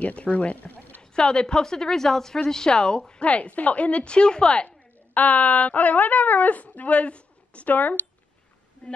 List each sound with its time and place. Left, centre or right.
0.0 s speech: left
1.1 s a woman's voice: centre
4.6 s speech: left